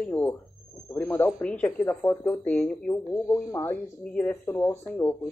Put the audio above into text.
Senhor. Eu vou lhe mandar o print aqui da foto que eu tenho e o Google Imagens me direcionou ao senhor.